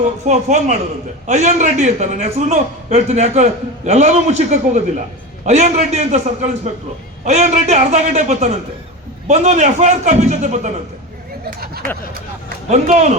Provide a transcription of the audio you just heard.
Phone ಮಾಡೋದಂತೆ. ಅಯ್ಯನ್ Reddy ಅಂತ ನನ್ನ ಹೆಸರು ಹೇಳ್ತೀನಿ, ಯಾಕೆ ಎಲ್ಲರೂ ಮುಚ್ಚಿಕ್ಕಕ್ಕೆ ಹೋಗೋದಿಲ್ಲ. ಅಯ್ಯನ್ ರೆಡ್ಡಿ ಅಂತ ಸರ್ಕಲ್ ಇನ್ಸ್ಪೆಕ್ಟರ್ ಅಯ್ಯನ್ ರೆಡ್ಡಿ ಅರ್ಧ ಗಂಟೆ ಬರ್ತಾನಂತೆ. ಬಂದವನು FIR copy ಜೊತೆ ಬರ್ತಾನಂತೆ. ಬಂದವನು.